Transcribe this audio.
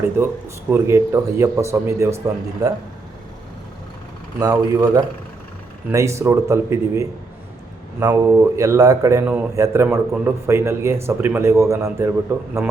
ಇದು ಹುಸ್ಕೂರು ಗೇಟು ಅಯ್ಯಪ್ಪ ಸ್ವಾಮಿ ದೇವಸ್ಥಾನದಿಂದ ನಾವು ಇವಾಗ ನೈಸ್ ರೋಡ್ ತಲುಪಿದ್ದೀವಿ. ನಾವು ಎಲ್ಲ ಕಡೆಯೂ ಯಾತ್ರೆ ಮಾಡಿಕೊಂಡು ಫೈನಲ್ಗೆ ಶಬರಿಮಲೆಗೆ ಹೋಗೋಣ ಅಂತ ಹೇಳ್ಬಿಟ್ಟು ನಮ್ಮ.